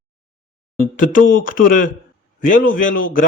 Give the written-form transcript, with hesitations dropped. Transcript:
Tytułu, który wielu, wielu graczy